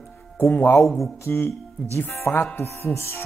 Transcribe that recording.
como algo que de fato funciona.